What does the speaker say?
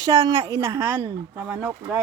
Siya nga inahan sa manok, guys.